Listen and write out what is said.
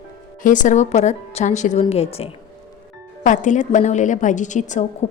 हे सर्व परत छान शिजवून घ्यायचे. पातेल्यात बनवलेल्या भाजीची चव खूप.